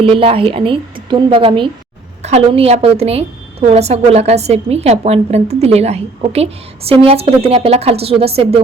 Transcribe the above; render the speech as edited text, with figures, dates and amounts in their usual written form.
दिलेला आहे आणि तिथून बघा मी खालून या पद्धतीने थोडासा गोलाकार शेप मी ह्या पॉईंटपर्यंत दिलेला आहे. ओके, सेम याच पद्धतीने आपल्याला खालचा सुद्धा शेप देऊन.